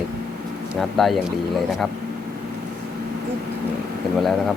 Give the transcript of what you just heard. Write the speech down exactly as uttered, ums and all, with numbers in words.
งัดได้อย่างดีเลยนะครับ ขึ้นมาแล้วนะครับ